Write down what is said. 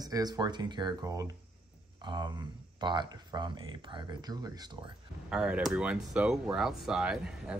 This is 14 karat gold, bought from a private jewelry store. All right, everyone, so we're outside. As